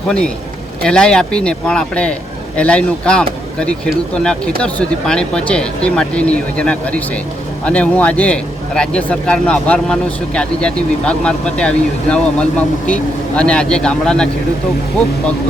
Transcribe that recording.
લાખોની એલઆઈ આપીને પણ આપણે એલઆઈનું કામ કરી ખેડૂતોના ખેતર સુધી પાણી પહોંચે તે માટેની યોજના કરી છે. અને હું આજે રાજ્ય સરકારનો આભાર માનું છું કે આદિજાતિ વિભાગ મારફતે આવી યોજનાઓ અમલમાં મૂકી અને આજે ગામડાના ખેડૂતો ખૂબ પગભર.